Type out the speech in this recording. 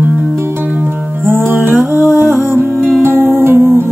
L'amour.